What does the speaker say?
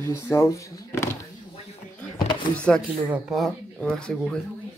J'ai ça aussi. J'ai ça qui ne va pas. On va se gourer.